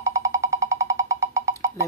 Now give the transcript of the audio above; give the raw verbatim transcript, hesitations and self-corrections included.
Let